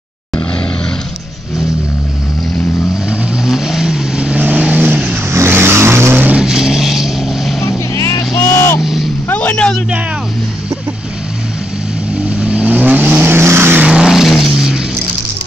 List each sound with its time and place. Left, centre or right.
3.4 s vehicle: centre
4.2 s vehicle: right
5.3 s vehicle: right
6.3 s vehicle: centre
8.4 s vehicle: left
8.8 s vehicle: centre
9.3 s vehicle: left
12.3 s vehicle: right
13.3 s vehicle: right
14.0 s vehicle: centre